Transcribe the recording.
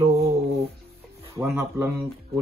One half lang.